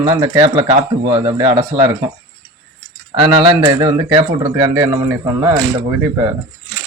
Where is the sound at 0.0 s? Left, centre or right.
Centre.